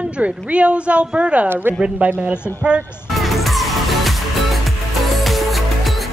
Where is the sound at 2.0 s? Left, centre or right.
Right.